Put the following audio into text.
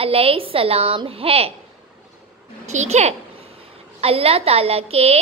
अलैहिस्सलाम है। ठीक है, अल्लाह ताला के।